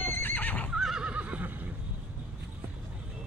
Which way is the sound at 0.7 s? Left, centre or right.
Centre.